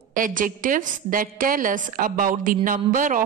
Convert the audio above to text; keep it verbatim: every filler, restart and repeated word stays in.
Adjectives that tell us about the number of